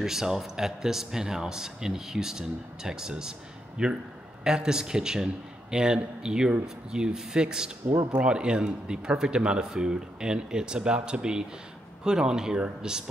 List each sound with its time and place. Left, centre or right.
0.0 s speech: centre